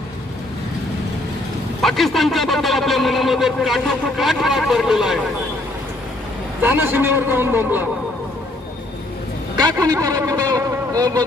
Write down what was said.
पाकिस्तानच्या बद्दल आपल्या मनामध्ये काठोकाठ राग भरलेला आहे. जाणं सीमेवर जाऊन बोंबला का कोणी परत तिथं?